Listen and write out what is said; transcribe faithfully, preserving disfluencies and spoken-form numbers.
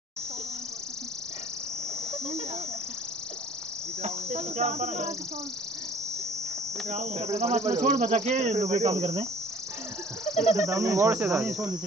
छोड़ बचा के लोग काम करते हैं। मोड़ से। छोड़।